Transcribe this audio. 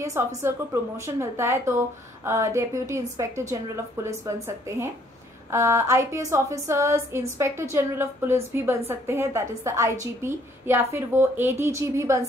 Officer को promotion मिलता है तो Deputy Inspector General of Police बन सकते हैं। IPS officers Inspector General of Police भी बन सकते हैं, that is the IGP, या फिर वो ADG भी बन।